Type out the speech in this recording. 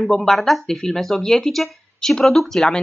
Bombardați de filme sovietice și producții la.